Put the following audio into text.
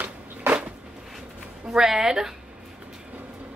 Red.